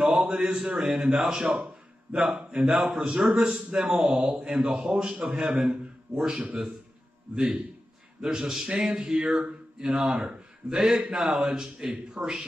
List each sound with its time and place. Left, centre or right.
0.1 s a man's voice: centre
4.3 s a man's voice: right
4.6 s a man's voice: centre